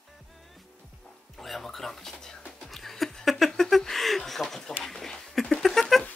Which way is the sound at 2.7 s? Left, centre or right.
Centre.